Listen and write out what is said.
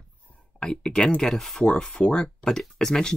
I again get a 404, but as mentioned